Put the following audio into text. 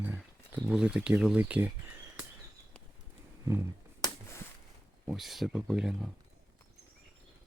Тут були такі великі. Ну, ось все попилено.